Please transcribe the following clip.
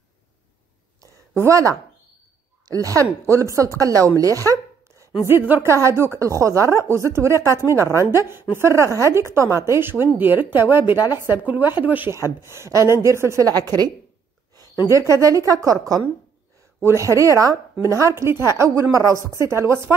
Voilà، اللحم والبصل تقلاو مليح. نزيد دركا هادوك الخضر وزدت وريقات من الرند، نفرغ هذيك طوماطيش وندير التوابل على حساب كل واحد واش يحب. أنا ندير فلفل عكري، ندير كذلك كركم، والحريره من نهار كليتها أول مرة وسقسيت على الوصفة.